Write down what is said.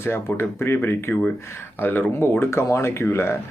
போட்டு பெரிய பெரிய க்யூவு, அதில் ரொம்ப ஒடுக்கமான க்யூவில்.